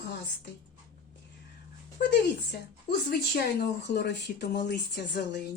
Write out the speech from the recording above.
Смугастий. Подивіться, у звичайного хлорофітума листя зелені.